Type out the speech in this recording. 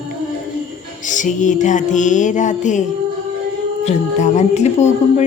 ശ്രീ രാധേ രാധേ. വൃന്ദാവനത്തിൽ പോകുമ്പോൾ.